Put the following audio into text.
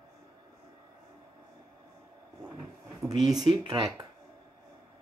VC track.